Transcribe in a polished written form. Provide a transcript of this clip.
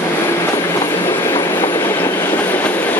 (no speech)